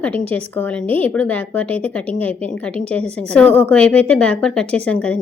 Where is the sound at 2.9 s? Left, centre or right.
Centre.